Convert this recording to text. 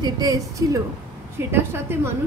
যেটা এসছিল সেটার সাথে মানুষ।